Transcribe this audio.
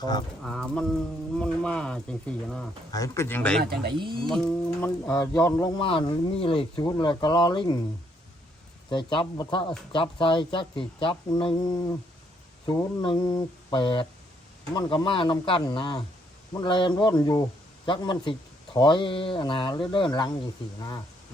ครับ มันมาจังสี่นะ ให้เป็นจังได มาจังได มันย้อนลงมามีเลขศูนย์แล้วก็ลอลิงแต่จับบ่ทะจับใส่จักสิจับ1018มันก็มานำกันนะ มันแลนวนอยู่ จักมันสิถอยนะหรือเดินหลังจังสี่นะ